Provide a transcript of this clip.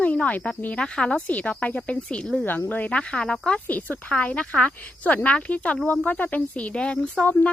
หน่อยๆแบบนี้นะคะ แล้วสีต่อไปจะเป็นสีเหลืองเลยนะคะ แล้วก็สีสุดท้ายนะคะ ส่วนมากที่จะร่วงก็จะเป็นสีแดงส้มนะ